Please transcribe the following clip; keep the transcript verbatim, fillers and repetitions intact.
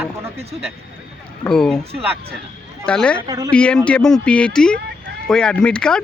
কোনো কিছু দেখে ও কিছু লাগছে না। তাহলে পিএমটি এবং পিএটি ওই অ্যাডমিট কার্ড।